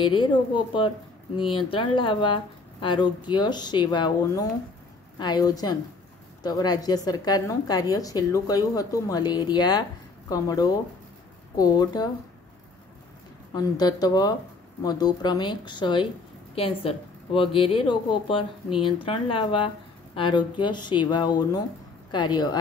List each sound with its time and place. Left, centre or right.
0.0 s a woman's voice: centre
13.5 s a woman's voice: centre